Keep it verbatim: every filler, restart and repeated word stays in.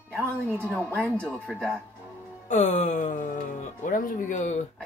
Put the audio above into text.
Now I only need to know when to look for Duck. Uh, what happens if we go? I